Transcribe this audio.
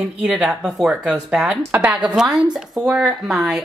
And eat it up before it goes bad. A bag of limes for my